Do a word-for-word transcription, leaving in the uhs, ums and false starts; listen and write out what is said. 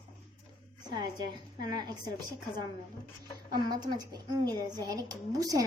Sadece bana ekstra bir şey kazanmıyorlar. Ama matematik ve İngilizce hele ki bu sene.